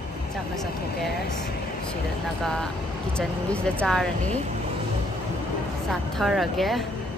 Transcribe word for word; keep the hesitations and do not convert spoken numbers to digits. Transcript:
ꯆꯥꯛꯀ ꯆꯥꯊꯣꯛꯀꯦ. ꯁꯤꯗ ꯅꯥꯒꯥ ꯀꯤꯆꯟꯒꯤꯁꯤꯗ ꯆꯥꯔꯅꯤ. ꯆꯥꯊꯔꯒꯦ.